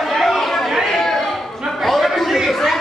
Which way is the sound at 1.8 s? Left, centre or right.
Centre.